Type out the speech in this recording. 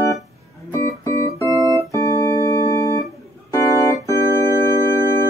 (no speech)